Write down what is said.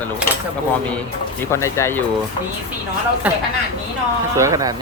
สรุปก็พอมีคนในใจอยู่ มีสิเนาะเราสวยขนาดนี้เนาะ สวยขนาด